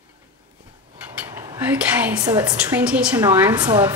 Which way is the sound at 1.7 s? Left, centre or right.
Centre.